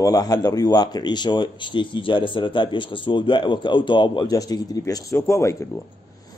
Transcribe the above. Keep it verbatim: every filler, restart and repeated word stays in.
وەڵا هەر لە ڕووی واقعیشەوە شتێکی جارە سەرەتا پێشخستووە و دوای ئەوە کە ئەو تەواو بوو ئەو جا شتێکی تری پێشخستووە، کوا وای کردووە؟